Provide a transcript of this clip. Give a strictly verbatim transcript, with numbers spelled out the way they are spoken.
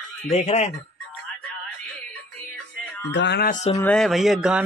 देख रहे हो, गाना सुन रहे हैं भैया, गाना।